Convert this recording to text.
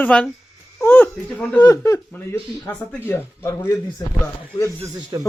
পান। এই যে ফোনটা মানে ইয়ে তুই খাসাতে গিয়া বার করিয়ে দিছে, পুরা কইয়া দিছে সিস্টেম।